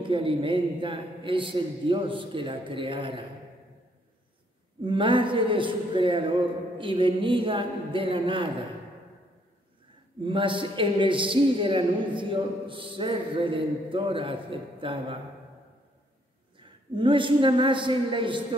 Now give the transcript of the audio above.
Que alimenta es el Dios que la creara, madre de su creador y venida de la nada, mas en el sí del anuncio ser redentora aceptaba. No es una más en la historia.